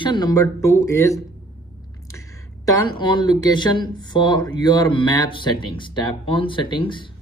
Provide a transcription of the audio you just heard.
Number 2 is turn on location for your map settings. Tap on settings.